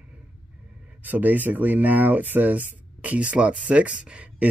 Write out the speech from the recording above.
So basically now it says key slot 6 is